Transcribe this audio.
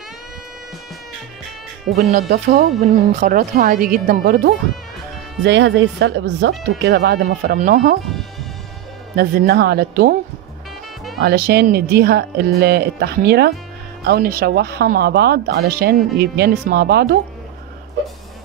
وبننضفها وبنخرطها عادي جدا برضو زيها زي السلق بالظبط. وكده بعد ما فرمناها نزلناها على التوم علشان نديها التحميرة أو نشوحها مع بعض علشان يتجانس مع بعضه.